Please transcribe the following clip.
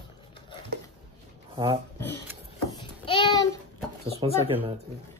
Hot. And just 1 second, Matthew.